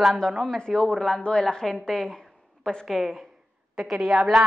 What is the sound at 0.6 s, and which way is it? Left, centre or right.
Speech, centre.